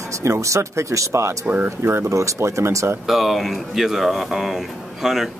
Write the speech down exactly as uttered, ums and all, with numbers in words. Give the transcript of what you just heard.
You know, start to pick your spots where you're able to exploit them inside. Um, yes, sir. Uh, um, Hunter.